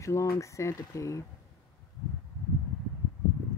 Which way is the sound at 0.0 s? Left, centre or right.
Left.